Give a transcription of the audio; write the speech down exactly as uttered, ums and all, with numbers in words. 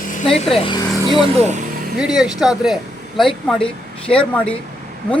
ಸ್ನೇಹಿತರೆ, ಈ ಒಂದು ವಿಡಿಯೋ ಇಷ್ಟ ಆದರೆ ಲೈಕ್ ಮಾಡಿ, ಶೇರ್ ಮಾಡಿ. ಮುಂದೆ.